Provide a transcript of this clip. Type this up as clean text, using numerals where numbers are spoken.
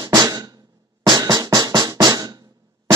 (no speech)